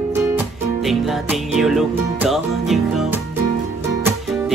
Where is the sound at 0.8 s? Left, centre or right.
Centre.